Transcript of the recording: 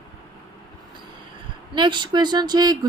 Next question છે.